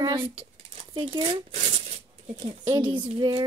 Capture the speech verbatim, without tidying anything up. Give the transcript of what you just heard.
Figure. I can't see. And he's very